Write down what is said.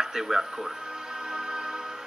Te weat kor.